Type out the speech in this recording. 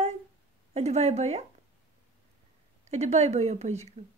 Hadi bay bay yap. Hadi bay bay yap aşkım.